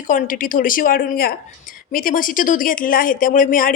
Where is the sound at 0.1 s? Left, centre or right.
Left.